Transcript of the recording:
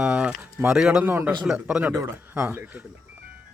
മറികടന്നുകൊണ്ട് അല്ല, പറഞ്ഞോട്ടെ. ആ.